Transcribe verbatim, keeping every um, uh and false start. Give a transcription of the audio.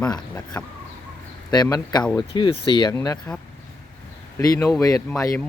มากนะครับ แต่มันเก่าชื่อเสียงนะครับ renovate ใหม่